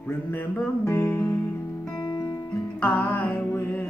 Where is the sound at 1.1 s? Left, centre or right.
Centre.